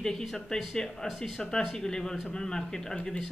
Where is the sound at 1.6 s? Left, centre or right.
Centre.